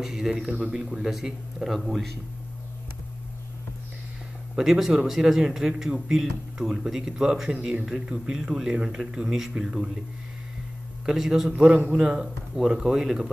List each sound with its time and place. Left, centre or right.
0.0 s speech: centre
4.6 s speech: centre
11.1 s speech: centre